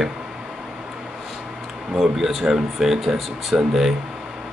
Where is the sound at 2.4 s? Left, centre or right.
Centre.